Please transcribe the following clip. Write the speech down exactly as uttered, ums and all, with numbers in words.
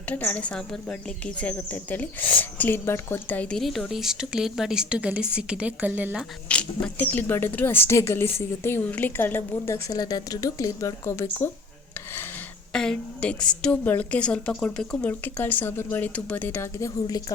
ನಾಳೆ ಸಾಂಬಾರು ಮಾಡಲಿಕ್ಕೆ ಈಸಿ ಆಗುತ್ತೆ ಅಂತೇಳಿ ಕ್ಲೀನ್ ಮಾಡ್ಕೊತಾ ಇದ್ದೀನಿ. ನೋಡಿ, ಇಷ್ಟು ಕ್ಲೀನ್ ಮಾಡಿ ಇಷ್ಟು ಗಲೀಜು ಸಿಕ್ಕಿದೆ ಕಲ್ಲೆಲ್ಲ. ಮತ್ತೆ ಕ್ಲೀನ್ ಮಾಡಿದ್ರು ಅಷ್ಟೇ ಗಲೀಜು ಸಿಗುತ್ತೆ. ಈ ಹುರುಳಿಕಾಳನ್ನ ಮೂರು ನಾಲ್ಕು ಸಲನಾದ್ರೂ ಕ್ಲೀನ್ ಮಾಡ್ಕೋಬೇಕು. ಆ್ಯಂಡ್ ನೆಕ್ಸ್ಟು ಮೊಳಕೆ ಸ್ವಲ್ಪ ಕೊಡಬೇಕು. ಮೊಳಕೆ ಕಾಳು ಸಾಂಬಾರು ಮಾಡಿ ತುಂಬ ದಿನ ಆಗಿದೆ. ಹುರುಳಿಕಾಳು.